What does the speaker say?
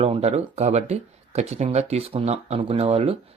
ఉంటారు. కాబట్టి ఖచ్చితంగా తీసుకుందాం అనుకునే వాళ్ళు.